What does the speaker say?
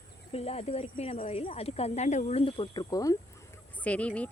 ஃபுல்லாக அது வரைக்குமே நம்ம வயல். அதுக்கு அந்தாண்ட உளுந்து போட்டிருக்கோம். சரி, வீட்டில்.